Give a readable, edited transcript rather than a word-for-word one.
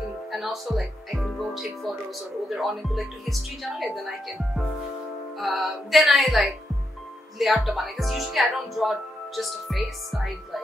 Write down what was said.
And also, like, I can go take photos or ওদের অনেকগুলো একটু history জানলে then I like layoutটা বানাই, because usually I don't draw just a face. I like